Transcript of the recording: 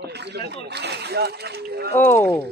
Oh.